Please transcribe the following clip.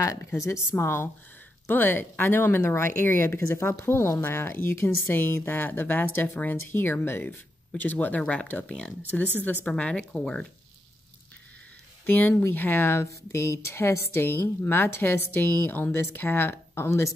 Because it's small, but I know I'm in the right area because if I pull on that, you can see that the vas deferens here move, which is what they're wrapped up in. So this is the spermatic cord. Then we have the testes. My testes on this cat, on this